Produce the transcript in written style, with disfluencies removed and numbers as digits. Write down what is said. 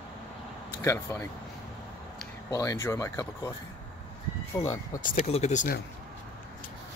Kind of funny. While I enjoy my cup of coffee. Hold on, let's take a look at this now.